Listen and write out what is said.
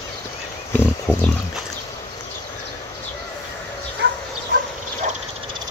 이건 고구마입니다.